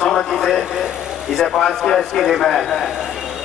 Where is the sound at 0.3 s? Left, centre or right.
Centre.